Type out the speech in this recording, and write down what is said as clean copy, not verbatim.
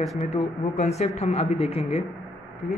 इसमें, तो वो कंसेप्ट हम अभी देखेंगे, ठीक है।